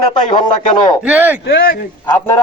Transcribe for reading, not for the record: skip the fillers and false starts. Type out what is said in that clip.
নেতাই হন না কেন, আপনারা।